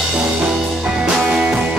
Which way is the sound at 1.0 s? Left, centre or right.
Centre.